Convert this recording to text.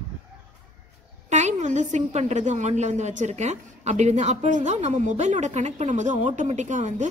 Time வந்து sink பண்ணுறது ஆனில் வந்து வச்சுருக்கேன். அப்படி வந்து அப்பொழுது தான் நம்ம மொபைலோட கனெக்ட் பண்ணும்போது ஆட்டோமேட்டிக்காக வந்து.